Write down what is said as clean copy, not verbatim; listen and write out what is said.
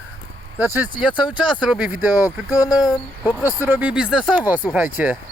Znaczy, ja cały czas robię wideo, tylko no po prostu robię biznesowo, słuchajcie.